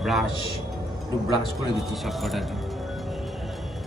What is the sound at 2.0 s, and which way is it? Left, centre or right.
Speech, centre.